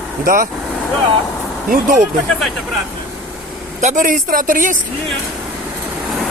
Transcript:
Да? Да. Ну добре. Показать обратно? Тебе реєстратор є? Нет.